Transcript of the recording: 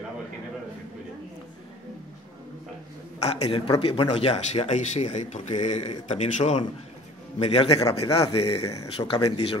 Lago de Ginebra les incluye. Ah, en el propio, bueno, ya, sí, ahí, porque también son medidas de gravedad, de eso Cavendish.